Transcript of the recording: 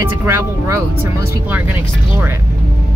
It's a gravel road, so most people aren't going to explore it.